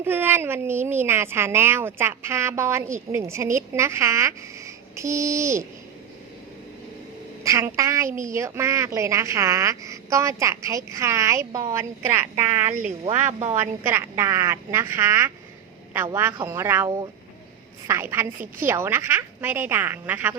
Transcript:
เพื่อนวันนี้มีนาชาแนลจะพาบอนอีกหนึ่งชนิดนะคะ ที่ทางใต้มีเยอะมากเลยนะคะ ก็จะคล้ายๆบอนกระดานหรือว่าบอนกระดาษนะคะ แต่ว่าของเรา สายพันธุ์สีเขียวนะคะ ไม่ได้ด่างนะคะ